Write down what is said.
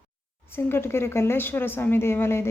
ಸಿಂಕಟಗೆರೆ ಕಲ್ಲೇಶ್ವರ ಸ್ವಾಮಿ ದೇವಾಲಯದ.